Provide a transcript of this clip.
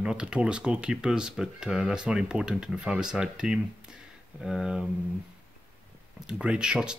Not the tallest goalkeepers, but that's not important in a five-a-side team. Great shot.